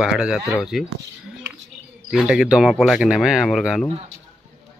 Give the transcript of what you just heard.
ପାହାଡ଼ ଯାତ୍ରା ଅଛି, ଯେନ୍ଟା କି ଦମାପଲାକେ ନେମେ ଆମର୍ ଗାଁନୁ।